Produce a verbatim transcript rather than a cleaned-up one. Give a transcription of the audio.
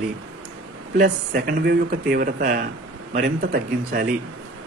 Plus second wave యొక్క తీవ్రత మరింత తగ్గించాలి.